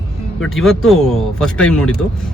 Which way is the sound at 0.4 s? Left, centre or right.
Centre.